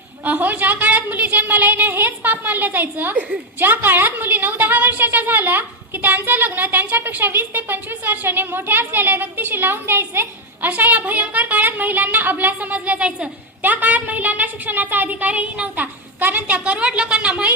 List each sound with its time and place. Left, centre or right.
0.3 s a woman's voice: right